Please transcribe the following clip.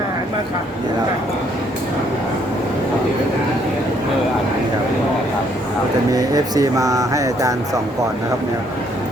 หันมาค่ะ นี่ครับ นี่ครับ ก็จะมี FC มาให้อาจารย์ส่องก่อนนะครับเนี่ย